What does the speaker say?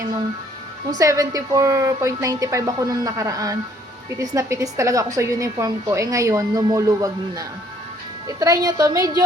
Nung 74.95 ako nung nakaraan, pitis na pitis talaga ako sa uniform ko. Eh ngayon, lumuluwag na. I-try nyo to. Medyo